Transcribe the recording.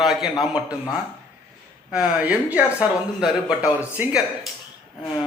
ஆகிய நான் மட்டும்தான். எம்ஜிஆர் சார் வந்திருந்தார். But our singer.